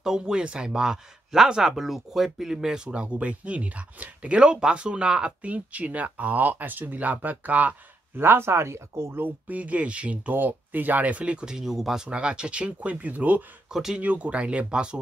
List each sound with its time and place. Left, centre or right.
0.0 s a man's voice: centre
2.9 s speech: right
8.2 s speech: right
9.2 s speech: right; by 12.1 s centre
12.1 s speech: centre
13.7 s speech: centre
14.0 s speech: right